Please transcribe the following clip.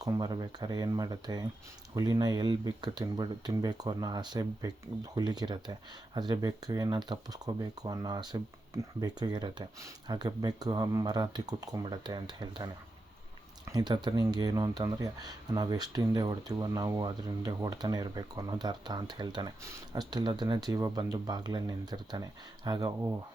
ಬರ್ಬೇಕಾದ್ರೆ ಏನು ಮಾಡುತ್ತೆ, ಹುಲಿನ ಎಲ್ಲಿ ಬೆಕ್ಕು ತಿನ್ನಬೇಕು ಅನ್ನೋ ಆಸೆ ಹುಲಿಗಿರುತ್ತೆ. ಆದರೆ ಬೆಕ್ಕಿಗೆ ತಪ್ಪಿಸ್ಕೋಬೇಕು ಅನ್ನೋ ಆಸೆ ಬೆಕ್ಕಿಗಿರುತ್ತೆ. ಹಾಗೆ ಬೆಕ್ಕು ಮರ ಹತ್ತಿ ಕೂತ್ಕೊಂಡ್ಬಿಡುತ್ತೆ ಅಂತ ಹೇಳ್ತಾನೆ. ಇದತ್ರ ನಿಂಗೆ ಏನು ಅಂತಂದರೆ, ನಾವು ಎಷ್ಟು ಹಿಂದೆ ಓಡ್ತೀವೋ ನಾವು ಅದ್ರ ಹಿಂದೆ ಓಡ್ತಾನೆ ಇರಬೇಕು ಅನ್ನೋದು ಅರ್ಥ ಅಂತ ಹೇಳ್ತಾನೆ. ಅಷ್ಟಲ್ಲದೇ ಜೀವ ಬಂದು ಬಾಗಿಲಲ್ಲಿ ನಿಂತಿರ್ತಾನೆ. ಆಗ ಓ.